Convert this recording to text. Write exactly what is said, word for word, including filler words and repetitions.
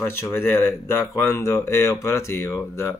Faccio vedere da quando è operativo, da.